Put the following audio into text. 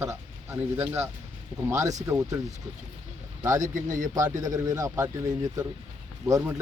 అనే విధంగా ఒక మానసిక ఒత్తిడి తీసుకొచ్చింది. రాజకీయంగా ఏ పార్టీ దగ్గర పోయినా ఆ పార్టీలో ఏం చేస్తారు, గవర్నమెంట్లో.